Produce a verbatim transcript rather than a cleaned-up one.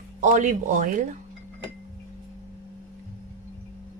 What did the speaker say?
Olive oil.